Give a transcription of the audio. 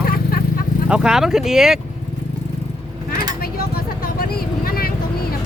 เอาขามันขึ้นอีก หาเราไปยกเอาสตรอเบอรี่ผมมานั่งตรงนี้นะ